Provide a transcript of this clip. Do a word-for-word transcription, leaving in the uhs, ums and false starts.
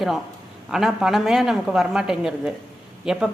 ஆனால் பணமே நமக்கு வரமாட்டேங்கிறது. எப்போ.